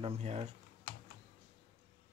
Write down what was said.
Here.